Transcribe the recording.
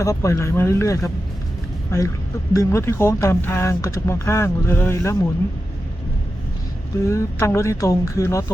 แล้วก็ปล่อยไหลมาเรื่อยๆครับ ไปดึงรถที่โค้งตามทางกระจกมองข้างเลยแล้วหมุน หรือตั้งรถให้ตรงคือล้อตรง